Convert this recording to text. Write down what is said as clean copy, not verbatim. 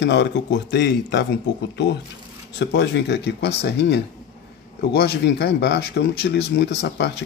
Que na hora que eu cortei estava um pouco torto. Você pode vir aqui com a serrinha. Eu gosto de vir cá embaixo, que eu não utilizo muito essa parte.